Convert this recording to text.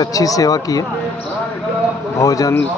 अच्छी सेवा की है, भोजन।